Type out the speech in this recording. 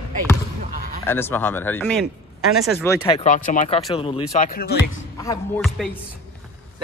Hey, Enes Muhammad, how do you I mean, Enes has really tight Crocs, so my Crocs are a little loose, so I couldn't really. I have more space.